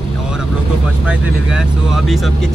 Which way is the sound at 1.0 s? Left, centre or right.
Centre.